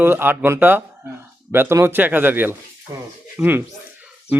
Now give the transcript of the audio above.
8 ঘন্টা বেতন হচ্ছে 1000 রিয়াল। হুম।